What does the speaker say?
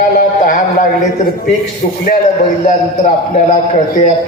तहान लागले तर पीक सुकल्याला बघितल्यानंतर आपल्याला कळते.